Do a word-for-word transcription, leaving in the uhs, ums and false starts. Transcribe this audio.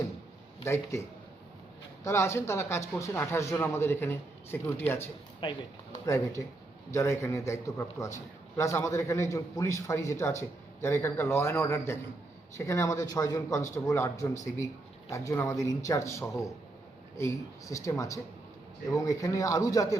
দায়িত্বে তারা আছেন, তারা কাজ করছেন। আঠাশ জন আমাদের এখানে সিকিউরিটি আছে প্রাইভেট প্রাইভেটে, যারা এখানে দায়িত্বপ্রাপ্ত আছে। প্লাস আমাদের এখানে একজন পুলিশ ফাঁড়ি যেটা আছে, যারা এখানকার law and order দেখে, সেখানে আমাদের ছয়জন কনস্টেবল, আটজন সিভিক, একজন আমাদের ইনচার্জ সহ এই সিস্টেম আছে। এবং এখানে আরও যাতে।